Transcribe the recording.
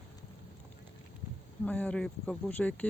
Моя рибка, боже, який.